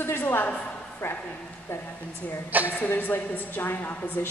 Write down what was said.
So there's a lot of fracking that happens here. And so there's like this giant opposition.